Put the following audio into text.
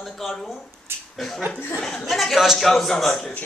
Նկարում։ Մենակ Կաշկանդում ա քեզ։